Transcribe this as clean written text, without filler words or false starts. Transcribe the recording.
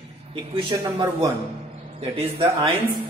Equation number 1, that is the ions.